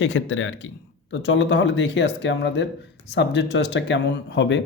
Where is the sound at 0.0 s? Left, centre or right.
Left.